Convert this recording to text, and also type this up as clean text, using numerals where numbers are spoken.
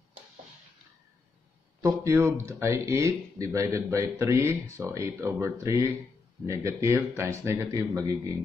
2 cubed ay 8 divided by 3. So, 8 over 3, negative times negative, magiging